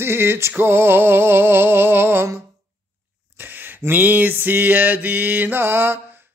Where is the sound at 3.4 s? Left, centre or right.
Right.